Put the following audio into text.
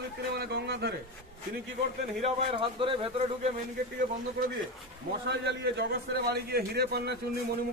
তীরে মানে গঙ্গার ধারে। তিনি কি করতেন, হীরাবাইয়ের হাত ধরে ভেতরে ঢুকে মেন গেটটিকে বন্ধ করে দিয়ে মশাল জ্বালিয়ে জগৎ বাড়ি গিয়ে হিরে পান্না চুন্নি মণিমুখ।